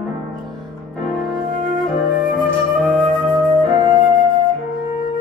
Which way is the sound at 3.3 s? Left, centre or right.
Centre.